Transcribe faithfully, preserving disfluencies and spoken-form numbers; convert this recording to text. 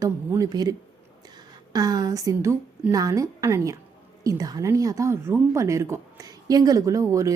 மூணு பேர், சிந்து, நான், அனன்யா. இந்த அனன்யா தான் ரொம்ப நெருக்கம். எங்களுக்குள்ள ஒரு.